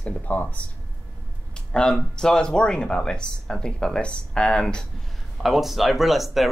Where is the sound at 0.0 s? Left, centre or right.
Left.